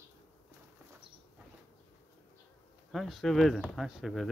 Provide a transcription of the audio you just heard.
Hai să vedem, hai să vedem.